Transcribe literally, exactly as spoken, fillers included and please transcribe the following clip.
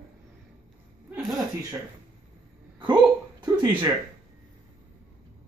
Another t-shirt. Cool. Two t-shirt.